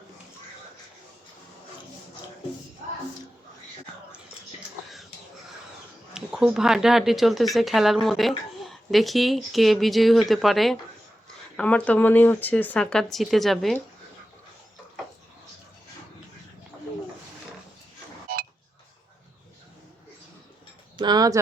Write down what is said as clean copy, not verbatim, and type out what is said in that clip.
খুব হাড্ডাহাড্ডি চলতেছে খেলার মধ্যে, দেখি কে বিজয়ী হতে পারে। আমার তো মনে হচ্ছে সাকাত জিতে যাবে। না।